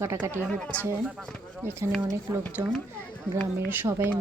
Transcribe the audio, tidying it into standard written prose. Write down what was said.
কাটাকাটি হচ্ছে। এখানে অনেক লোকজন, গ্রামের সবাই।